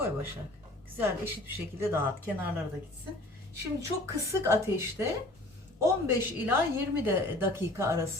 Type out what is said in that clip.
Koy Başak. Güzel eşit bir şekilde dağıt. Kenarlara da gitsin. Şimdi çok kısık ateşte 15 ila 20 dakika arası.